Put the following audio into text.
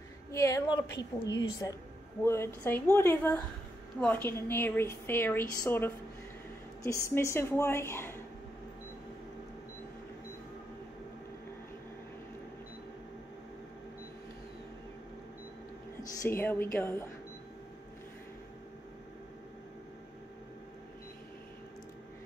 Yeah, a lot of people use that word, say whatever, like in an airy-fairy sort of dismissive way. Let's see how we go.